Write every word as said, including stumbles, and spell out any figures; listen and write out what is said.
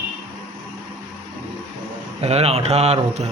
এবারে আঠার মতো।